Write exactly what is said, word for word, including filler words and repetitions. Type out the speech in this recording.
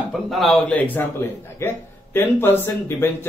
ನಾನು ಆವಾಗಲೇ ಎಕ್ಸಾಂಪಲ್ ಹೇಳಿದಾಗೆ ten percent debenture.